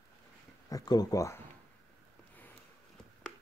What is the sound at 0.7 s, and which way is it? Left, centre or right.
Speech, left.